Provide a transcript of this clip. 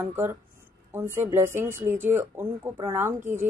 मानकर उनसे ब्लेसिंग्स लीजिए, उनको प्रणाम कीजिए।